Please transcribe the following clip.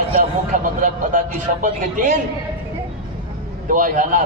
मुख्यमंत्री पदाची शपथ घेतील तेव्हा ह्यांना.